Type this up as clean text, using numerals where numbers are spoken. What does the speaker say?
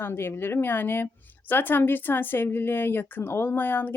diyebilirim. Yani zaten bir tanesi evliliğe yakın olmayan.